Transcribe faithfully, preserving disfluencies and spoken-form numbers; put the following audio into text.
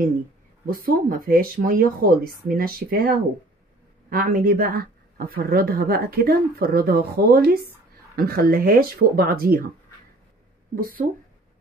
مني. بصوا ما فيهاش مية خالص، منشفاها اهو. هعمل إيه بقى؟ افردها بقى كده، نفردها خالص، ما نخليهاش فوق بعضيها. بصوا.